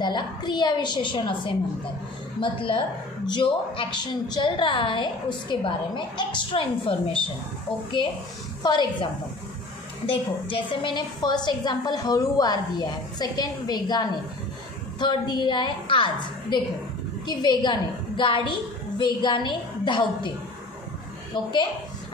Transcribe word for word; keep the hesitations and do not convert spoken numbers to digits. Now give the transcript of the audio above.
त्याला क्रियाविशेषण असे म्हणतात। मतलब जो एक्शन चल रहा है, उसके बारे में extra information. Okay, for example देखो, जैसे मैंने फर्स्ट एग्जाम्पल हळूवार दिया है, सेकंड वेगाने, थर्ड दिया है आज। देखो कि वेगाने, गाडी वेगाने धावते। ओके।